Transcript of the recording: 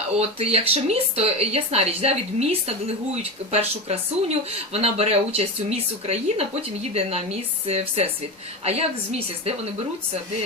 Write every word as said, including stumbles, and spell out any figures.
От якщо місто, ясна річ, да, від міста делегують першу красуню, вона бере участь у Міс Україна, потім їде на Міс Всесвіт. А як з місіс, де вони беруться, де?